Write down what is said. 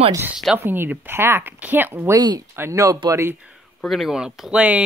Much stuff we need to pack. Can't wait. I know, buddy. We're gonna go on a plane.